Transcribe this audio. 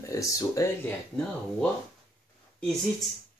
السؤال اللي عندنا هو: is it